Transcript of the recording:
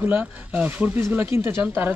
Four পিসগুলো কিনতে চান তারা।